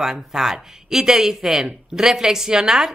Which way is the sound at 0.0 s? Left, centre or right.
Centre.